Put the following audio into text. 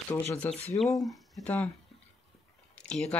Тоже зацвел. Это.